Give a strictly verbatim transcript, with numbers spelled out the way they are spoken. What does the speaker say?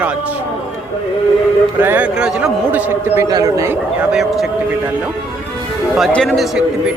రాజ్ ప్రయాగ్రాజ్లో మూడు శక్తిపీఠాలు ఉన్నాయి. యాభై ఒక్క శక్తిపీఠాల్లో పద్దెనిమిది శక్తిపీఠాలు.